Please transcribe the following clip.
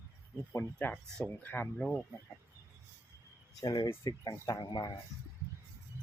นี่ผลจากสงครามโลกนะครับ เฉลยศึกต่างๆมา